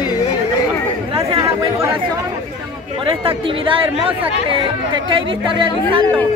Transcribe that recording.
Gracias a Buen Corazón por esta actividad hermosa que Katie está realizando.